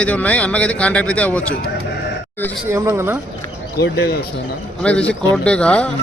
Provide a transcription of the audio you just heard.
అయితే ఉన్నాయి. అన్నకైతే కాంటాక్ట్ అయితే అవ్వచ్చు. ఇది వచ్చేసి ఏం రంగు అన్న? కోడ్డేగా వస్తుందన్న. అన్న, ఇది వచ్చి కోడ్డేగా.